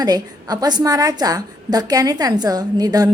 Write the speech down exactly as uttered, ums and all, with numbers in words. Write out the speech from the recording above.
अपस्माराच्या धक्क्याने त्यांचं निधन.